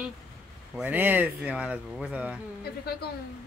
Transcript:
Buenísimas las pupusas, va. El frijol con.